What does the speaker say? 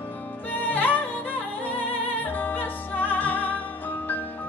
Puede empezar.